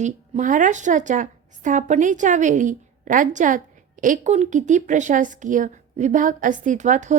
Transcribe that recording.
महाराष्ट्राच्या स्थापनेच्या वेळी राज्यात एकूण किती प्रशासकीय विभाग अस्तित्वात होते?